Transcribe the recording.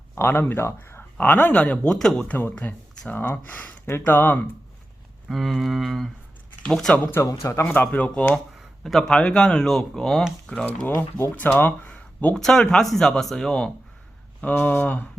안 합니다. 안 하는 게 아니야. 못해, 못해, 못해. 자, 일단 목차, 목차, 목차. 딴 거 다 필요 없고, 일단 발간을 넣었고, 그리고 목차를 다시 잡았어요.